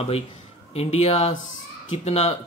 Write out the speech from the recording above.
भाई इंडिया कितना।